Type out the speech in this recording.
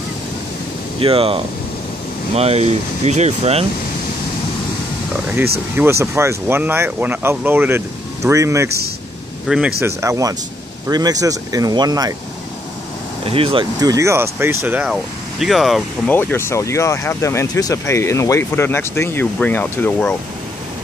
Yeah, my DJ friend, he was surprised one night when I uploaded three mixes at once. Three mixes in one night. And he's like, dude, you gotta space it out. You gotta promote yourself. You gotta have them anticipate and wait for the next thing you bring out to the world.